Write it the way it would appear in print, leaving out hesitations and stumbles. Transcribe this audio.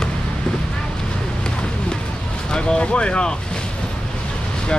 来五尾吼。